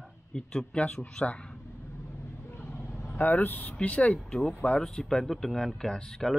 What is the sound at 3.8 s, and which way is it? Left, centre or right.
Speech, left.